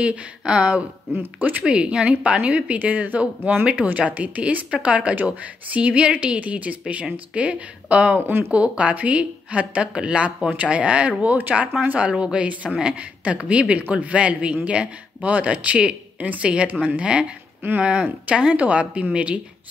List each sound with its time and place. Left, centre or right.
0.0 s speech: right
1.1 s speech: right
1.6 s speech: right
12.1 s speech: centre